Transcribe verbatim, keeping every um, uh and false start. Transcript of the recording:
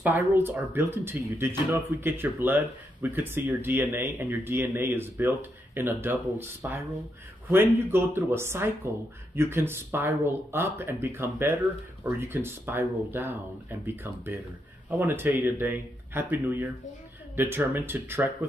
Spirals are built into you. Did you know if we get your blood, we could see your D N A, and your D N A is built in a double spiral? When you go through a cycle, you can spiral up and become better, or you can spiral down and become bitter. I want to tell you today, Happy New Year. Determined to trek with